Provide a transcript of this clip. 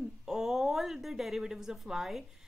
All the derivatives of y.